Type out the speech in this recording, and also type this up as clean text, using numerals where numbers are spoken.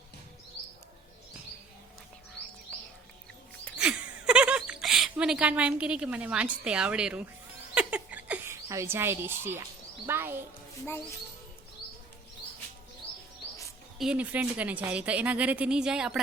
મને કાનમાં એમ કરી કે મને વાંચતે આવડે રૂ. હવે જાય રહી શ્રિયા, બાય. બાય. એની ફ્રેન્ડ કને જાય રહી, તો એના ઘરેથી નહીં જાય આપણા.